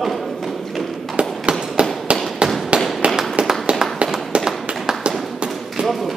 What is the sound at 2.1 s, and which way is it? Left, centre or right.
Firecracker, right.